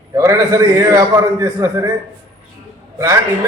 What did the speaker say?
ఎవరైనా సరే ఏ వ్యాపారం చేసినా సరే బ్రాండ్.